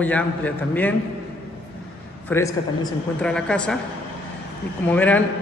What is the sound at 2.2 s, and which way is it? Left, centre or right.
A man's voice, centre.